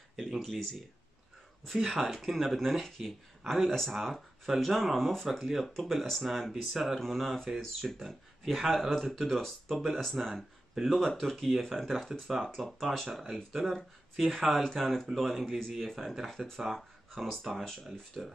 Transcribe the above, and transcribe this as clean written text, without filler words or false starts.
الإنجليزية. وفي حال كنا بدنا نحكي عن الأسعار، فالجامعة موفرة كلية طب الأسنان بسعر منافس جدا. في حال أردت تدرس طب الأسنان باللغة التركية فأنت رح تدفع 13,000 دولار، في حال كانت باللغة الإنجليزية فأنت رح تدفع 15,000 دولار.